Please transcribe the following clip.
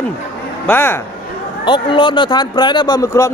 បាទអុកលន់នៅឋានប្រែតបាទមួយគ្រាប់។